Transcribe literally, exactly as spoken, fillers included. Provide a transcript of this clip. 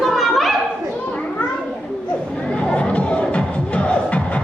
Małe?